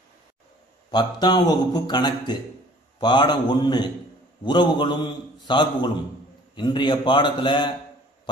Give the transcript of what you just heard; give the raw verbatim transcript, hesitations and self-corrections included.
பத்தாம் வகுப்பு கணக்கு பாடம் ஒன்று, உறவுகளும் சார்புகளும். இன்றைய பாடத்தில்.